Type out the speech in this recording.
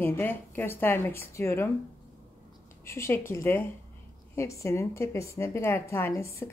De göstermek istiyorum. Şu şekilde hepsinin tepesine birer tane sık.